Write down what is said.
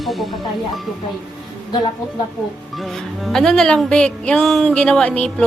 Ko kakaya ato kay galapot-lapot. Ano na lang, Vic, yung ginawa ni Flo.